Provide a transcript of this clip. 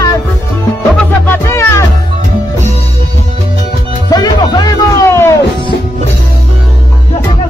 ¿Cómo zapateas? ¡Seguimos, seguimos!